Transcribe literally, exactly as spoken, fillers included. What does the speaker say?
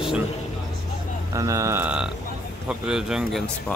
And a popular drinking spot.